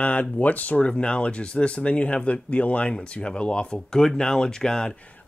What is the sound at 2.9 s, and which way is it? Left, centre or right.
Speech, left.